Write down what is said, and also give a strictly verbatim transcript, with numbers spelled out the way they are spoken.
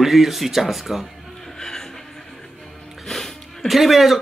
올릴 수 있지 않았을까. 캐리비안 해적.